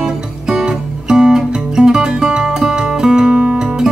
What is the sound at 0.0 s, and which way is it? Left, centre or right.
Guitar, centre.